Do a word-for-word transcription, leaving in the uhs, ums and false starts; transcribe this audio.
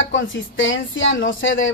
La consistencia no se debe.